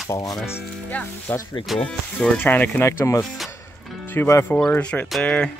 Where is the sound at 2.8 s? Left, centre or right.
Left; by 5.5 s centre.